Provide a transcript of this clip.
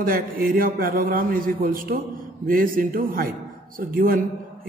That area of parallelogram is equals to base into height. So given.